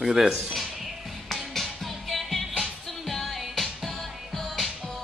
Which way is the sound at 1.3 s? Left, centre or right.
Centre.